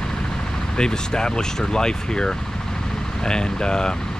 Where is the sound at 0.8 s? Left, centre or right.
Centre.